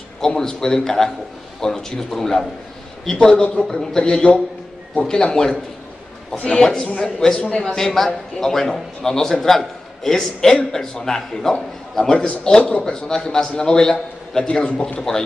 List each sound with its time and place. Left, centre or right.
0.4 s a man's voice: centre
6.3 s a man's voice: left
6.6 s a man's voice: centre
7.7 s a man's voice: centre
12.0 s a man's voice: centre
14.5 s a man's voice: left
15.0 s a man's voice: centre